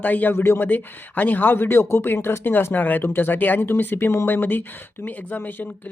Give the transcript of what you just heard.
आहे या व्हिडिओमध्ये आणि हा व्हिडिओ खूप इंटरेस्टिंग असणार आहे तुमच्यासाठी. आणि तुम्ही CP मुंबईमध्ये तुम्ही एक्झामिनेशन.